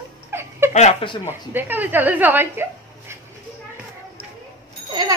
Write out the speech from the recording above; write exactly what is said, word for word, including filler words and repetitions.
আরে after shave মাখছি। দেখাবে চলো সবাইকে।